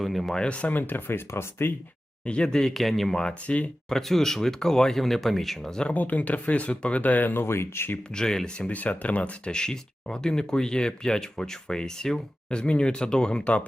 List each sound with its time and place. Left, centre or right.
0.0 s speech: centre
0.3 s speech: left
0.6 s speech: left
2.2 s speech: left
2.5 s speech: centre
3.4 s speech: left
3.8 s speech: centre
5.6 s speech: centre
5.9 s speech: left
8.1 s speech: centre
8.5 s speech: left
8.8 s speech: left
9.5 s speech: centre
12.5 s speech: left